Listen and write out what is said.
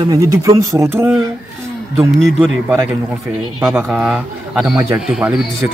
Daminɛ, n ye diplôme sɔrɔ dɔrɔn. Donc ni dɔ de ye baara kɛ ɲɔgɔn fɛ, Baba ka Adama Jakite quoi, ale bɛ 17.